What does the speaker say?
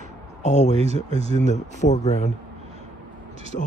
Always is in the foreground. Just